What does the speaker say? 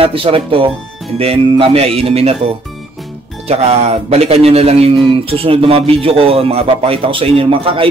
Natin sa ref to, and then mamaya iinumin na to. At saka balikan nyo na lang yung susunod na mga video ko, mga papakita ko sa inyo, mga kakaiba.